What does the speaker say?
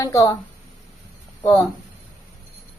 Ko. Ko.